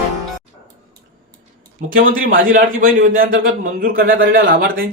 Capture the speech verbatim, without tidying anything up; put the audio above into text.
मुख्यमंत्री माझी लाडकी बहीण योजनेअंतर्गत मंजूर करण्यात आलेल्या लाभार्थ्यांची.